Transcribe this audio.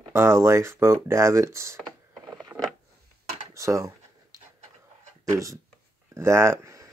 Lifeboat davits. So there's that.